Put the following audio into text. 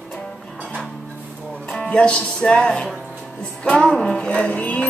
Yeah, she said it's gonna get easier.